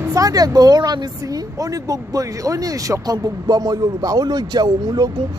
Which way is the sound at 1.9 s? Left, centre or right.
Right.